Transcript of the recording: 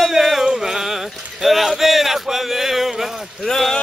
מאומן, רבי נחמן מאומן.